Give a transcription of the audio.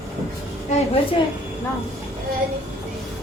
এই হয়েছে না?